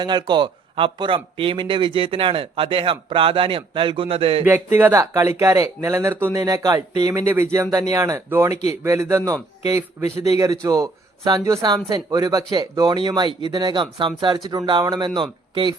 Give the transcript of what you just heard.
ങ്ങൾക്കോ അപ്പുറം ടീമിന്റെ വിജയത്തിനാണ് അദ്ദേഹം പ്രാധാന്യം നൽകുന്നത്. വ്യക്തിഗത കളിക്കാരെ നിലനിർത്തുന്നതിനേക്കാൾ ടീമിന്റെ വിജയം തന്നെയാണ് ധോണിക്ക് വലുതെന്നും കെയ്ഫ് വിശദീകരിച്ചു. സഞ്ജു സാംസൺ ഒരുപക്ഷെ ധോണിയുമായി ഇതിനകം സംസാരിച്ചിട്ടുണ്ടാവണമെന്നും കെയ്ഫ്